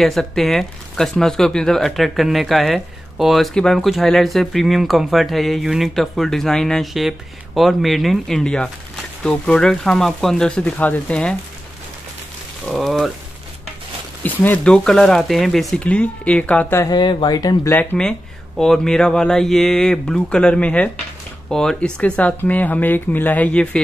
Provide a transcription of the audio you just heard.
कह सकते हैं कस्टमर्स को अपनी तरफ अट्रैक्ट करने का है। और इसके बारे में कुछ हाईलाइट्स है, प्रीमियम कंफर्ट है, ये यूनिक टफुल डिज़ाइन है, शेप और मेड इन इंडिया। तो प्रोडक्ट हम आपको अंदर से दिखा देते हैं। और इसमें दो कलर आते हैं बेसिकली, एक आता है white and black में और मेरा वाला ये ब्लू कलर में है। और इसके साथ में हमें एक मिला है ये फेस।